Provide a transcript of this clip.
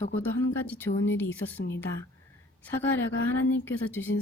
적어도 한 가지 좋은 일이 있었습니다. 사가랴가 하나님께서 주신